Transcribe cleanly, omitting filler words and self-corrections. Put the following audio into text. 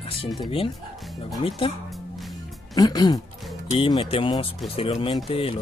Asiente bien la gomita y metemos posteriormente el